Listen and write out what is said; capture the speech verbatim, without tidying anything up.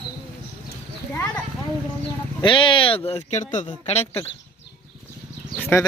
ಏ, ಅದು ಕೆಡ್ತದ, ಕಡೆಕ್ ತಗ ಸ್ನೇಹಿತರೆ.